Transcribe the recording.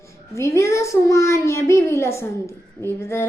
വിവിധ സുമാന്യഭി വിലസന്തി, വിവിധ.